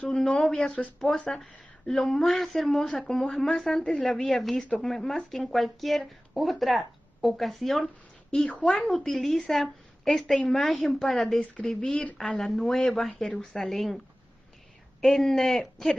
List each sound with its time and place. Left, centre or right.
0.1 s speech: centre
13.6 s speech: centre